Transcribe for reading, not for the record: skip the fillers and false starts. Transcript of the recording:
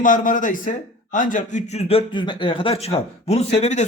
Marmara'da ise ancak 300-400 metreye kadar çıkar. Bunun sebebi de